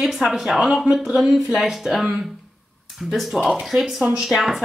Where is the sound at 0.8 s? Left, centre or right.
Centre.